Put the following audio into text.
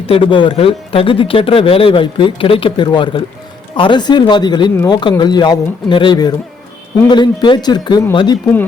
தேடுபவர்கள் தகுதிக்கேற்ற வேலைவாய்ப்பு கிடைக்கப் பெறுவார்கள். அரசியல்வாதிகளின் நோக்கங்கள் யாவும் நிறைவேறும். உங்களின் பேச்சிற்கு மதிப்பும்